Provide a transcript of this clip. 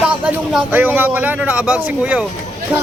Tatanong natin Ay, oo nga pala, no, nakabag si Kuya oh.